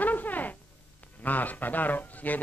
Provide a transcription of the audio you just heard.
Ma non c'è. Ma Spadaro siede.